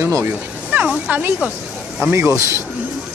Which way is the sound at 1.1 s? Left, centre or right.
Right.